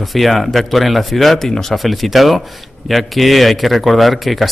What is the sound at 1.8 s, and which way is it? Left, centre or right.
Speech, centre.